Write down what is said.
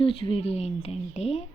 ఈరోజు వీడియో ఏంటంటే,